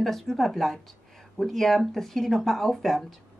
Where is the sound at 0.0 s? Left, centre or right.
Centre.